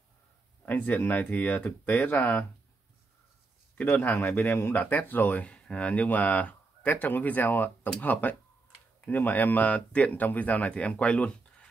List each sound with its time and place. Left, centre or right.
0.7 s speech: left
3.7 s speech: left